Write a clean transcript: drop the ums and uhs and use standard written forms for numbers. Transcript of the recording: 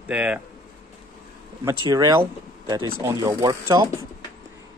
The material that is on your worktop.